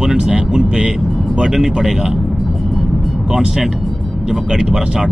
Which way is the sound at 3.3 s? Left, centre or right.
Centre.